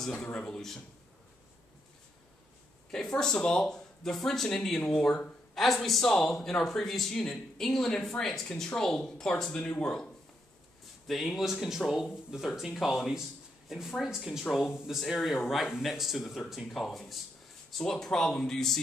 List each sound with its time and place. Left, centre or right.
0.0 s speech: centre
2.9 s speech: centre
11.1 s speech: centre